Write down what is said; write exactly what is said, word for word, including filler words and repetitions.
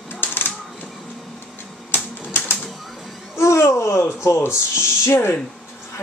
Oh, that was close. Shit.